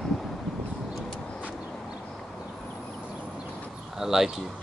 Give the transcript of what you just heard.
I like you.